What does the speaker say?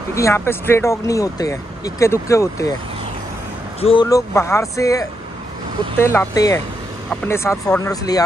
क्योंकि यहाँ पे स्ट्रे डॉग नहीं होते हैं, इक्के दुक्के होते हैं। जो लोग बाहर से कुत्ते लाते हैं अपने साथ, फॉरेनर्स ले।